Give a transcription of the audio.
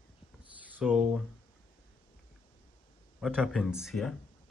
So what happens here?